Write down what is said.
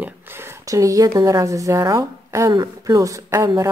Czyli 1 razy 0, m plus m